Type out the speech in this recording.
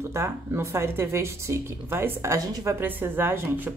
Tá? No Fire TV Stick. A gente vai precisar, gente,